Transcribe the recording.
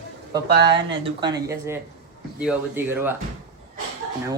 પપ્પા એને દુકાને ગયા છે દીવાબત્તી કરવા અને હું.